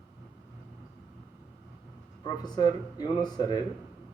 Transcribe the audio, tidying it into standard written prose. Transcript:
Professor Yunus স্যারের।